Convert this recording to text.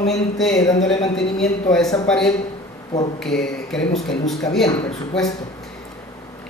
Dándole mantenimiento a esa pared porque queremos que luzca bien, por supuesto.